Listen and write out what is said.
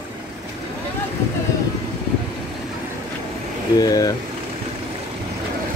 Yeah.